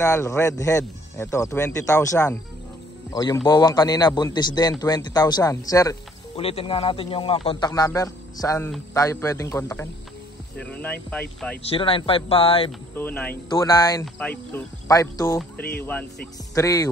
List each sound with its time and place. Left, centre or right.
0.0 s a man's voice: centre
11.7 s speech: centre
12.9 s a man's voice: centre